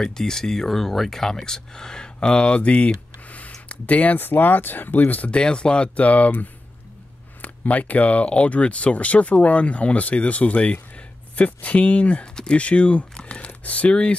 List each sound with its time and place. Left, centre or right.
0.0 s speech: centre; by 2.9 s left
3.3 s a sound: left
3.6 s speech: left
4.2 s speech: left
5.3 s speech: left
5.9 s speech: left
7.4 s speech: left
13.1 s crumpling: left
13.5 s speech: left